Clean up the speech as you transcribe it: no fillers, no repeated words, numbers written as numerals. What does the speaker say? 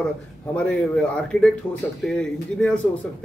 हमारे आर्किटेक्ट हो सकते हैं, इंजीनियर्स हो सकते।